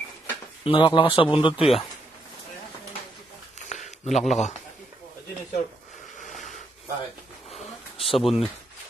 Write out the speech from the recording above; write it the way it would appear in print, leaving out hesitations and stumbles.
Nalaklaka sabon dito ya. Nalaklaka. Sabon ni.